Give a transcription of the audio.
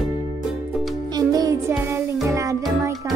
എന്റെ ഈ ചാനൽ നിങ്ങൾ ആദ്യമായി